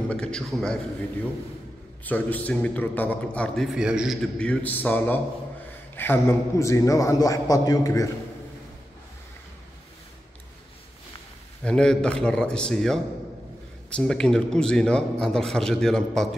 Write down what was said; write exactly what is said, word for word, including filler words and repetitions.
كما كتشوفوا معايا في الفيديو، تسعة وستين متر الطابق الأرضي، فيها جوج د بيوت، الصاله، الحمام، كوزينه، وعنده واحد patio كبير. هنايا الدخلة الرئيسية، تما كاينه الكوزينة، عندها الخرجه ديالها patio.